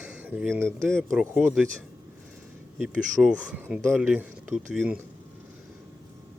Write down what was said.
Він іде, проходить і пішов далі. Тут він.